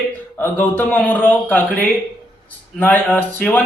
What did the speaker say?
गौतम वामनराव काकडे सेवा.